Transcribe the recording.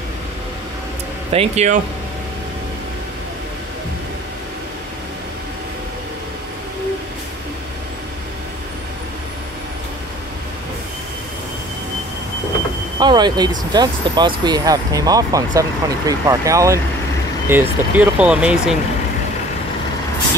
Thank you. All right, ladies and gents, the bus we have came off on 723 Park Allen is the beautiful, amazing